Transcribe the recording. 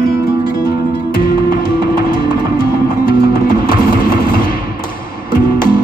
(no speech)